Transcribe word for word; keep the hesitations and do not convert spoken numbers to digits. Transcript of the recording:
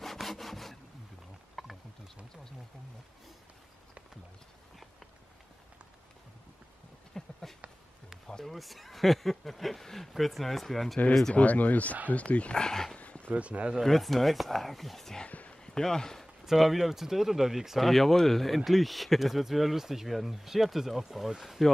Genau. Da kommt das Holz außen noch rum, ne? Vielleicht. Servus. Kurz Neues, Bernd. Hey, frohes Neues. Grüß dich. Kurz Neues. Kurz Neues. Ah, grüß dich. Ja, jetzt sind wir wieder zu dritt unterwegs, wa? Jawohl, endlich. Jetzt wird es wieder lustig werden. Schön, habt ihr das aufgebaut. Ja.